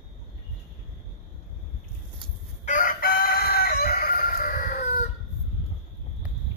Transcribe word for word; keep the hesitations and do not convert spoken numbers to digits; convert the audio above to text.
(no speech)